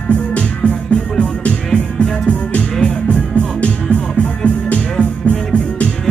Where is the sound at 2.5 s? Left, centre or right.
Left.